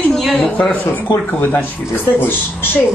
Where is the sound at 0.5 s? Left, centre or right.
Left.